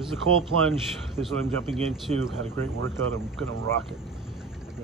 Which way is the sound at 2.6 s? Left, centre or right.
Right.